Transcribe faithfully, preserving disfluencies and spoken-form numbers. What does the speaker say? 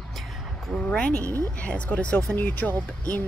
Granny has got herself a new job in